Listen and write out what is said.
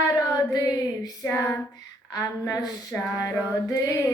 Народився, а наша родина.